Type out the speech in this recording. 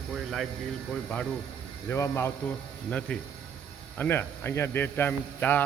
કોઈ light bill, કોઈ ભાડું લેવામાં આવતું નથી અને અહીંયા બે ટાઈમ ચા.